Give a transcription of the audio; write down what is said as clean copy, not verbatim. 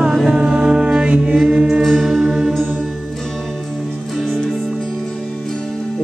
Honor you.